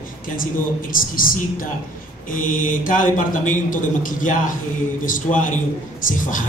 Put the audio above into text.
Que han sido exquisitas. Cada departamento de maquillaje, vestuario, se fajaron.